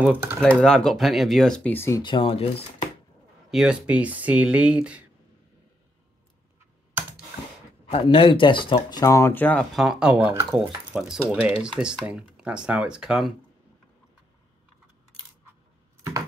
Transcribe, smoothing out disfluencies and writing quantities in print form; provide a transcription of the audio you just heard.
We'll play with that. I've got plenty of USB-C chargers. USB-C lead. No desktop charger apart. Oh, well, of course, well, it sort of is this thing. That's how it's come.